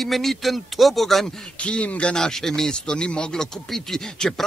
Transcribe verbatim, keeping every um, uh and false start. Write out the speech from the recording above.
Imeniten tobogan, ki jim ga naše mesto ni moglo kupiti, čeprav.